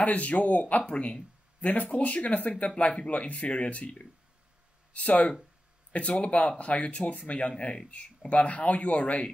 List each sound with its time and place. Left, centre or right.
0.0 s speech: left
4.9 s speech: left